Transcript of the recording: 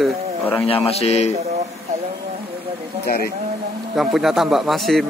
Orangnya masih mencari. Yang punya tambak masih.